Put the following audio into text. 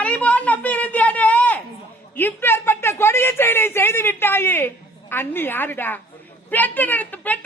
போல் நம்பி இருந்தேனே, இப்பேற்பட்ட கொடிய செயலை செய்து விட்டாயே. அண்ணி யாருடா? பெற்று.